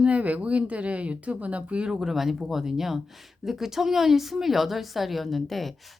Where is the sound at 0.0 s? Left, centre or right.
Right.